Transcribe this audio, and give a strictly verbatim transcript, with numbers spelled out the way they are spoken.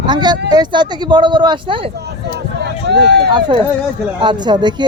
Uncle, এর চাইতে কি বড় গরু আসছে? আছে। আচ্ছা, দেখি।